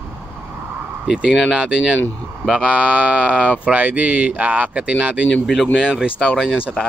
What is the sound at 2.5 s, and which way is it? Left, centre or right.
Speech, centre.